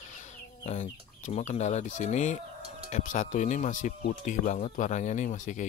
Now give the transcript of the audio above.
Nah, cuma kendala di sini F1 ini masih putih banget warnanya nih, masih kayak